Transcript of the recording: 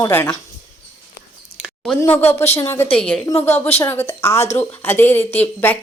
ನೋಡೋಣ. ಒಂದು ಮಗು ಅಬೋಷನ್ ಆಗುತ್ತೆ, ಎರಡು ಮಗು ಅಬೋಷನ್ ಆಗುತ್ತೆ, ಆದರೂ ಅದೇ ರೀತಿ ಬ್ಯಾಕ್.